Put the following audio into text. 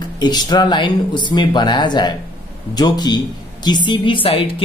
Extra line उसमें बनाया जाए जो कि किसी भी साइड के।